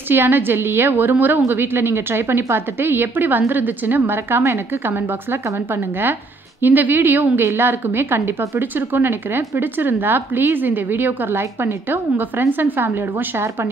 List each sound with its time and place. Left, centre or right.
0.1 s a woman's voice: right